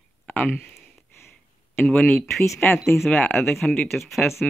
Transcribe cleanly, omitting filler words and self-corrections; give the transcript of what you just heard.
And when he tweets bad things about other countries, this president.